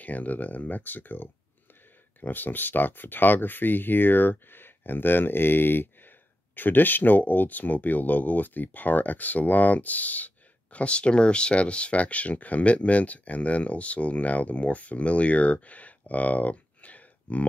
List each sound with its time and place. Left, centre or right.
0.0 s speech: left